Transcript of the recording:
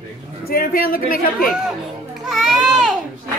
Tanner Pan, look at my cupcake.